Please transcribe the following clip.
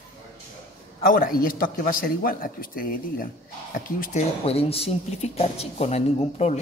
Ahora, ¿y esto a qué va a ser igual? A que ustedes digan. Aquí ustedes pueden simplificar, chicos, no hay ningún problema.